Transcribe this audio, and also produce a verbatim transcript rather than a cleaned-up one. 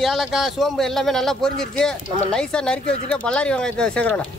ஏலக்காய் சோம்பு எல்லாமே நல்லா பொரிஞ்சிருச்சு. நம்ம நைஸாக நறுக்கி வச்சிருக்க பல்லாரி வெங்காயத்தை சேர்க்குறோண்ணா.